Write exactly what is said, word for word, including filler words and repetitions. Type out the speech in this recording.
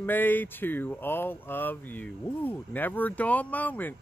May to all of you. Woo, never a dull moment.